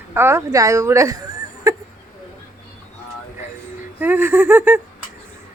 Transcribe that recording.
ও জামাইবাবুরা।